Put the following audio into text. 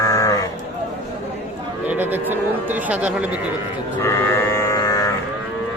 এটা দেখছেন 29,000 হলে বিক্রি করতে চাচ্ছে।